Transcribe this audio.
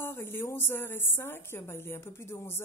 Il est 11h05, il est un peu plus de 11h.